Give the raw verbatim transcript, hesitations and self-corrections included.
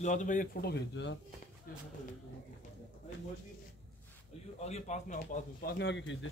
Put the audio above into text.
तो भाई एक फोटो खींच दो यार, आगे पास में आओ, पास में पास में आके खींच दे।